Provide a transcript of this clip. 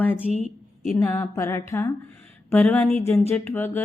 ભાજીના પરાઠા ભરવાની ઝંઝટ વગર.